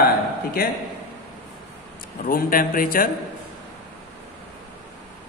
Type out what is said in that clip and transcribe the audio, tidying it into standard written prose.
है, ठीक है, रूम टेम्परेचर।